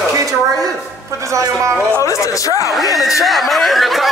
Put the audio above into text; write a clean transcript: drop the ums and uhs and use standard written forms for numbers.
Kitchen right here. Put this on your mama. Oh, this the trap. We in the trap, man.